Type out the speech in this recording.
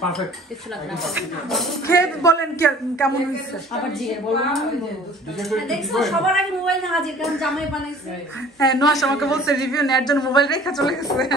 Perfect. কিছু লাগবে না। খেয়ে বলেন কেমন হয়েছে। আবার জিজ্ঞেস বলবো না, বলবো। দেখছো সবার আগে মোবাইল না হাজির, কারণ জামাই বানাইছে। হ্যাঁ, নুহাশ আমাকে বলছে রিভিউ নেওয়ার জন্য মোবাইল রেখে চলে গেছে।